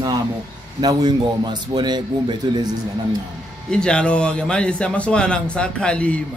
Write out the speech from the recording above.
Ncamo nakuyingoma sibone kumbethwe lezi ezinganamncamo. Injalo-ke manje siyamasokana ngisakhalima.